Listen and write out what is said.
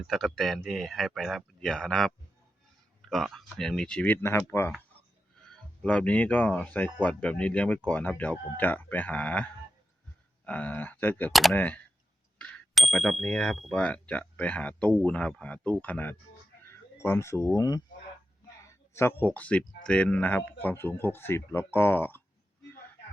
ตั๊กแตนที่ให้ไปนะครับเหยื่อนะครับ ก็ยังมีชีวิตนะครับ ก็ รอบนี้ก็ใส่ขวดแบบนี้เลี้ยงไว้ก่อนครับ เดี๋ยวผมจะไปหา ถ้าเกิดผมได้ กลับไปรอบนี้นะครับ ผมว่าจะไปหาตู้นะครับ หาตู้ขนาด ความสูง สัก60เซนนะครับ ความสูง60แล้วก็